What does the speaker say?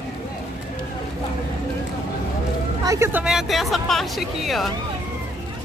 Aqui também tem essa parte aqui, ó.